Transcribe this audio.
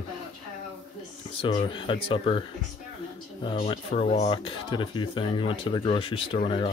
So had supper, went for a walk, did a few things, went to the grocery store when I got